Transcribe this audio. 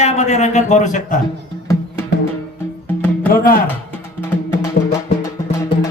यामध्ये रंगत भरू शकता. जोरदार.